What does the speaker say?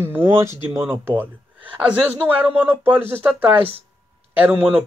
Monte de monopólio. Às vezes não eram monopólios estatais, eram monopólios.